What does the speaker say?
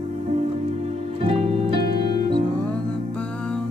It's all about.